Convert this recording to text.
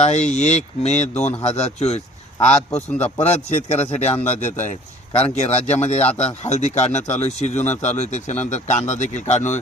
आहे 1 मे 2024. आजपासूनचा परत शेतकऱ्यासाठी अंदाज देत आहे, कारण की राज्यामध्ये आता हळदी काढणं चालू आहे, शिजवणं चालू आहे, त्याच्यानंतर कांदा देखील काढणं.